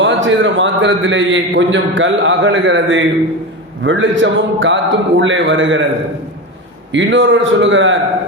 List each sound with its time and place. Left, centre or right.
0.0 s a man's voice: right
6.9 s a man's voice: right